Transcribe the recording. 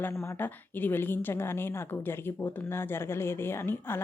అనమాట. ఇది వెలిగించగానే నాకు జరిగిపోతుందా, జరగలేదే అని అలా.